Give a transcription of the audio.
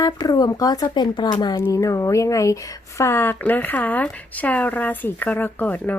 าพรวมก็จะเป็นประมาณนี้เนาะยังไงฝากนะคะชาวราศีกรกฎเนาะ